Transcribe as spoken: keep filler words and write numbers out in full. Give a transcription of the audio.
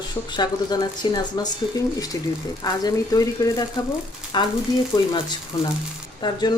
দর্শক, স্বাগত জানাচ্ছি নাজমাস কুকিং স্টুডিওতে। আজ আমি তৈরি করে দেখাবো আলু দিয়ে কই মাছ ভুনা। তার জন্য।